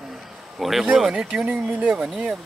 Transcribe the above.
घोडे मिल्यो भने, ट्युनिङ मिल्यो भने।